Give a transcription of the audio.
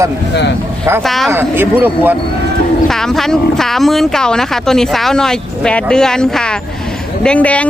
ครับ สาม เอ็มพูดขวด 3,000 39,000นะคะ ตัวนี้สาวน้อย8 เดือนค่ะ แดงแดง